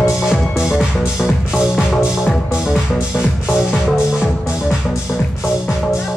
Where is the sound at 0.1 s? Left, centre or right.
Centre.